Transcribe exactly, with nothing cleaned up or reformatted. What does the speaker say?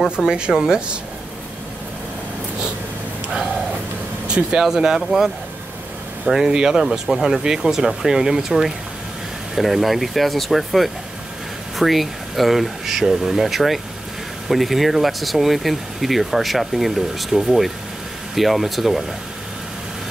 More information on this two thousand Avalon or any of the other almost one hundred vehicles in our pre-owned inventory in our ninety thousand square foot pre-owned showroom. That's right. When you come here to Lexus of Wilmington, you do your car shopping indoors to avoid the elements of the weather.